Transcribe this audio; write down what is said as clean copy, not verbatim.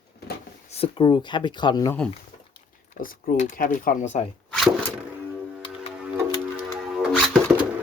สกรูแคปิคอนนะผม เอาสกรูแคปิคอนมาใส่